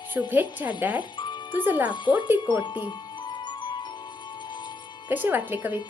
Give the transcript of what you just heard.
शुभेच्छा डॅड, तुझला कोटी कोटी. कशी वाटली कविता?